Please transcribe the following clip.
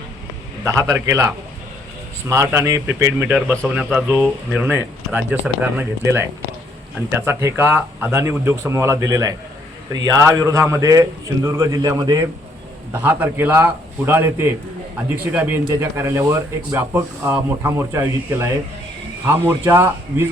10 तारखेला स्मार्ट आणि prepaid metre बसवण्याचा जो निर्णय राज्य सरकारनं घेतलेला आहे आणि त्याचा ठेका अदानी उद्योग समूहाला दिलेला आहे, तर या विरोधामध्ये सिंधुदुर्ग जिल्ह्यामध्ये 10 तारखेला कुडाळ येथे अधीक्षक अभियंत्याच्या कार्यालयावर एक व्यापक मोठा मोर्चा आयोजित केला आहे. हा मोर्चा वीज